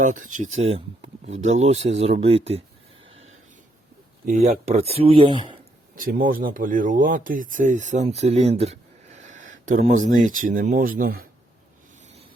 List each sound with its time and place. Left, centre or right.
0.0 s speech: right
3.1 s a sound: right
4.3 s speech: right
5.9 s speech: right